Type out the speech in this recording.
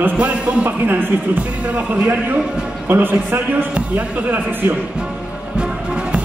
Los cuales compaginan su instrucción y trabajo diario con los ensayos y actos de la sección.